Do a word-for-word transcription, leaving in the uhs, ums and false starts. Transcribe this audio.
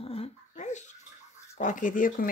Mas qualquer dia começo.